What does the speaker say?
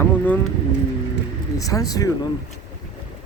나무는 이 산수유는.